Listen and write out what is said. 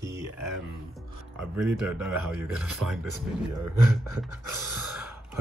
p.m. I really don't know how you're gonna find this video.